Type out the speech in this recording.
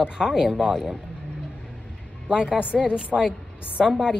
Up high in volume. Like I said, it's like somebody